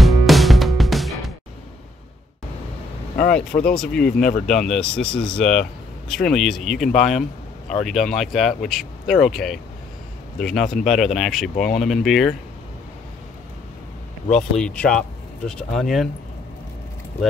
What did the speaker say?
All right, for those of you who've never done this, this is extremely easy. You can buy them already done like that, which they're okay. There's nothing better than actually boiling them in beer. Roughly chop just onion, let